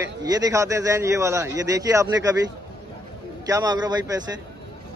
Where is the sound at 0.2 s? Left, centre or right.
Centre.